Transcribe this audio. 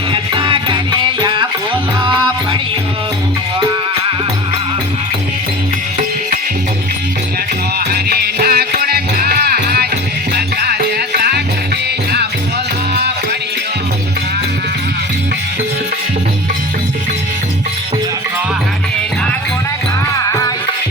સાગરિયા બોલો પડ્યો. બેઠો હરિના ગુણ ગાય, સંસારે સાગરિયા બોલો પડ્યો. બેઠો હરિના ગુણ ગાય.